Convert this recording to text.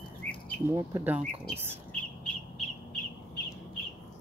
More peduncles.